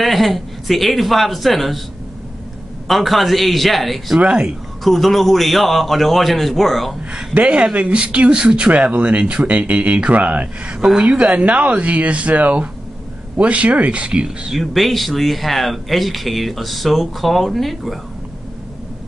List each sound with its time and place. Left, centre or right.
0.0 s speech: centre
2.9 s speech: centre
4.2 s speech: right
4.8 s speech: centre
7.3 s speech: right
14.2 s speech: centre
14.6 s speech: centre